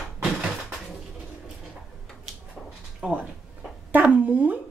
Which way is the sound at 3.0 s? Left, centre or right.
Centre.